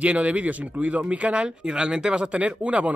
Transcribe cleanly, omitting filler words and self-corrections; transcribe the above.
Lleno de vídeos, incluido mi canal, y realmente vas a obtener una